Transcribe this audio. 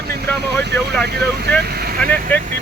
નિંદ્રામાં હોય તેવું લાગી રહ્યું છે અને એક.